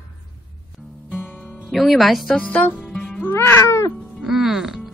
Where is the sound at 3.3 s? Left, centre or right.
Left.